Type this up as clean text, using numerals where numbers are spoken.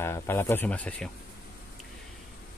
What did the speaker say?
la próxima sesión.